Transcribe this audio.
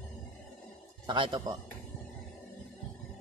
Saka ito po.